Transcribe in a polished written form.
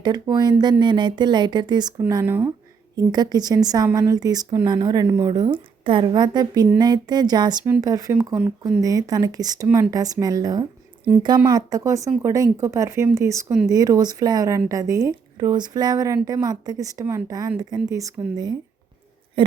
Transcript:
Lighter పోయిందని నేనైతే lighter తీసుకున్నాను. ఇంకా కిచెన్ సామాన్లు తీసుకున్నాను 2-3. తర్వాత పిన్ అయితే జాస్మిన్ పర్ఫ్యూమ్ కొనుక్కుంది, తనకి ఇష్టం అంట స్మెల్. ఇంకా మా అత్త కోసం కూడా ఇంకో పర్ఫ్యూమ్ తీసుకుంది, రోజ్ ఫ్లేవర్ అంట అది. రోజ్ ఫ్లేవర్ అంటే మా అత్తకి ఇష్టం అంట, అందుకని తీసుకుంది.